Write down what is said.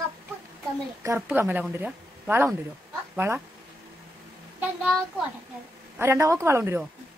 കറുപ്പ് കമ്മല കൊണ്ടുവരിക. വള കൊണ്ടുവരുമോ? വള ആ രണ്ടാമക്ക് വള കൊണ്ടുവരുമോ?